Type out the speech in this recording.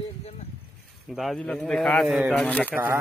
दादी ला तो देखा, दादी देखा।